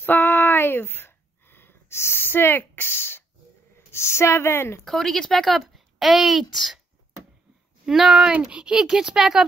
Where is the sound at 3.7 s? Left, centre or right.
Left.